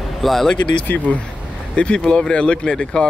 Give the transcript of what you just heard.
Like, look at these people. These people over there looking at the car.